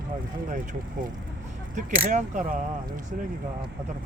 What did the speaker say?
상당히 좋고, 특히 해안가라 여기 쓰레기가 바다로.